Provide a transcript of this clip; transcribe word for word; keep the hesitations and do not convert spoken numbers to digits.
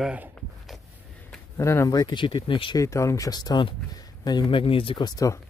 De nem baj, kicsit itt még sétálunk, és aztán megyünk, megnézzük azt a